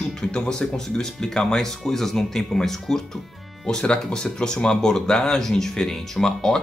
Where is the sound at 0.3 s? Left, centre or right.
Centre.